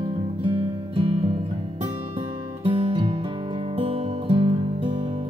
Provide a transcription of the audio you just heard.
(no speech)